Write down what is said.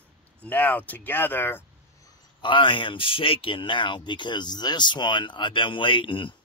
Now, together, I am shaking now because this one I've been waiting.